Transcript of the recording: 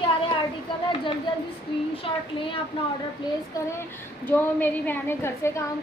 प्यारे आर्टिकल है, जल्दी जल्दी स्क्रीनशॉट लें, अपना ऑर्डर प्लेस करें। जो मेरी बहनें घर से काम।